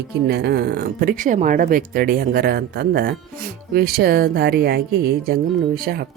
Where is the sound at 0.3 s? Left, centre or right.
Right.